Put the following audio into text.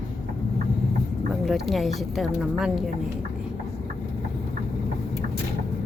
เบิ่งรถใหญ่สิเติมน้ำมันอยู่นี่